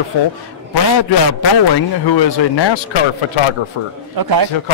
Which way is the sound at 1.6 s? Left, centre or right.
Left.